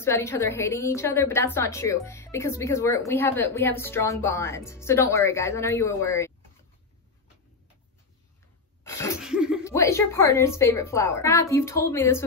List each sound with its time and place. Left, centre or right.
0.0 s a woman's voice: centre
8.8 s cough: centre
9.2 s laughter: centre
9.7 s a woman's voice: centre